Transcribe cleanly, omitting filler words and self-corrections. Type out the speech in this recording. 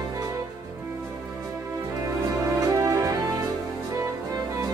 (no speech)